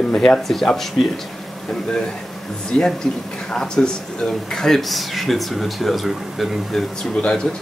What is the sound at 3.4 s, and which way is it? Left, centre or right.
A woman's voice, centre.